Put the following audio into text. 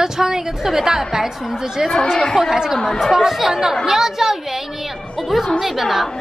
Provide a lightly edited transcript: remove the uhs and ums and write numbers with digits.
穿了一个特别大的白裙子，直接从这个后台这个门穿到了。你要知道原因，我不是从那边的。